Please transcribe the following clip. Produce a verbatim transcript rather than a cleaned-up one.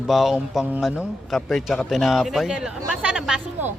Baong pang ano, kape tsaka tinapay. Ang basa ng baso mo.